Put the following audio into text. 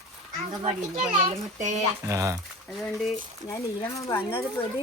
അങ്കൻവാടിയിൽ പോയല്ലേ മുത്തേ. അതുകൊണ്ട് ഞാൻ ലീലമ്മ വന്നത്.